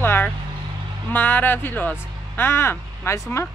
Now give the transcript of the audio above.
Maravilhosa. Ah, mais uma.